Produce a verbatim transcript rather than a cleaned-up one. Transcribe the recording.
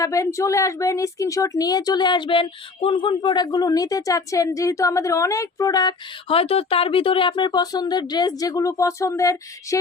চলে আসবেন, স্ক্রিনশট নিয়ে চলে আসবেন কোন কোন প্রোডাক্টগুলো নিতে চাচ্ছেন। যেহেতু আমাদের অনেক প্রোডাক্ট, হয়তো তার ভিতরে আপনার পছন্দের ড্রেস যেগুলো পছন্দের সে।